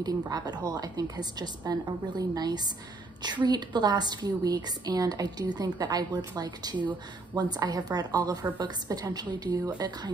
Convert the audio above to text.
Rabbit hole, I think, has just been a really nice treat the last few weeks, and I do think that I would like to, once I have read all of her books, potentially do a kind